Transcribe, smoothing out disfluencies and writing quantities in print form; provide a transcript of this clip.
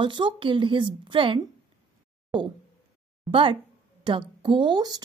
Also killed his friend, but the ghost.